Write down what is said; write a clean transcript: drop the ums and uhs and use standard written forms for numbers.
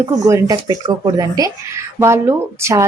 గోరింటాకు పెట్టుకోకూడదంటే వాళ్ళు చాలా.